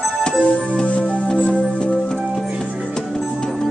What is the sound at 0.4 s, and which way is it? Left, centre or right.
Music, left.